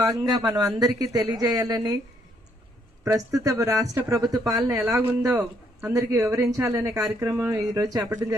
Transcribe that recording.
భాగంగా మనం అందరికీ తెలియజేయాలని, ప్రస్తుత రాష్ట్ర ప్రభుత్వ పాలన ఎలాగుందో అందరికీ వివరించాలనే కార్యక్రమం ఈరోజు చేపట్టడం.